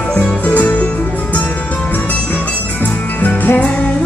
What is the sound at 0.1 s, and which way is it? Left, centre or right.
Music, left.